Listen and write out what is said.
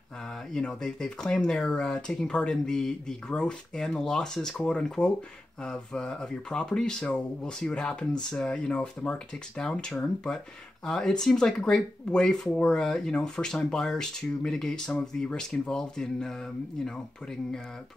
You know, they've claimed they're taking part in the growth and the losses, quote unquote, of your property. So we'll see what happens, you know, if the market takes a downturn. But it seems like a great way for, you know, first-time buyers to mitigate some of the risk involved in, you know, putting